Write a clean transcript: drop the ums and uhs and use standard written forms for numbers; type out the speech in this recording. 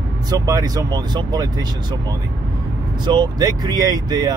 Somebody some money, some politician some money. So they create the